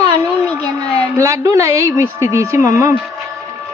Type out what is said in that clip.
আনুনি কেন? লাড্ডু না, এই মিষ্টি দিয়েছি মাম্মা।